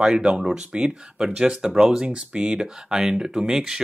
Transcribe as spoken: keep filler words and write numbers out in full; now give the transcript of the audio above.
file download speed, but just the browsing speed, and to make sure